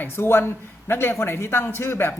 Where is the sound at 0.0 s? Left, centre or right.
Left.